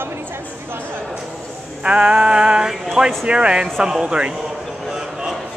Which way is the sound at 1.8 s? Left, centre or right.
Centre.